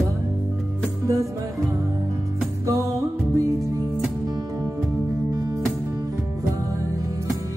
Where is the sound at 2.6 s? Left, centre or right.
Right.